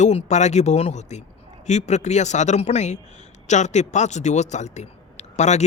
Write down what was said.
येऊन परागीभवन होते. ही प्रक्रिया साधारणपणे 4 ते 5 दिवस चालते. परागी.